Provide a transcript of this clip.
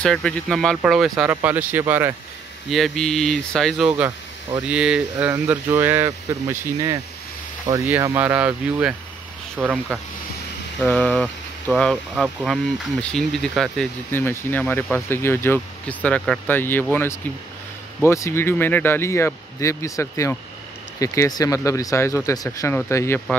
Side पे जितना माल पड़ा हुआ है सारा पॉलिश शेप आ रहा है। ये अभी साइज़ होगा और ये अंदर जो है फिर मशीनें हैं और ये हमारा व्यू है शोरूम का। तो आपको हम मशीन भी दिखाते हैं, जितनी मशीनें हमारे पास लगी हो, जो किस तरह कटता है ये वो ना, इसकी बहुत सी वीडियो मैंने डाली है, आप देख भी सकते हो कि कैसे मतलब रिसाइज़ होता है, सेक्शन होता है। ये।